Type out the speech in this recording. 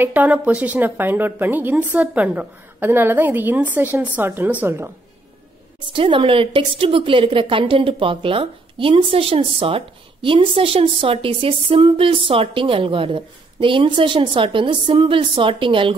கரெக்டான பொசிஷனை find out பண்ணி இன்சர்ட் பண்றோம். அதனால தான் இது இன்சர்ஷன் சார்ட்னு சொல்றோம். நெக்ஸ்ட் நம்மளோட டெக்ஸ்ட் புக்ல இருக்கிற கண்டென்ட் பார்க்கலாம். Insertion sort. Insertion sort is a simple sorting algorithm. இந்த இன்சர்ஷன் சார்ட் வந்து சிம்பிள் சார்ட்டிங்.